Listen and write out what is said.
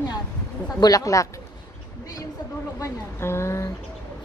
Niya. Yung sa Bulaklak. Dulo. Hindi, yung sa dulo ba niya? Ah.